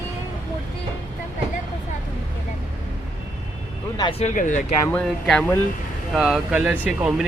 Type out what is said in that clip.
मूर्तीचा कलर कसा तुम्ही केला? तो नॅचरल कलर आहे, कॅमल कलरचे कॉम्बिनेशन.